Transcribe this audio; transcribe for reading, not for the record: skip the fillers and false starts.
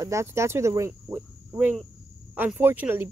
That's where the ring unfortunately.